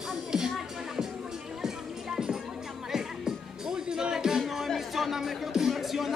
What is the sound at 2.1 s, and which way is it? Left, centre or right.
Music, centre.